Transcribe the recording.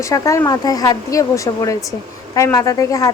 সকাল মাথায় হাত দিয়ে বসে পড়েছে, তাই মাথা থেকে হাত।